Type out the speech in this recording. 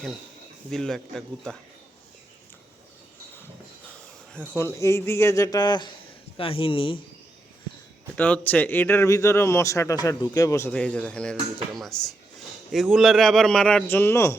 দিল একটা গুতা। এখন এই দিকে যেটা কাহিনী, এটা হচ্ছে এটার ভিতরে মশা টশা ঢুকে বসে থাকে। এই যে দেখেন, এর ভিতরে মাছি, এগুলারে আবার মারার জন্য।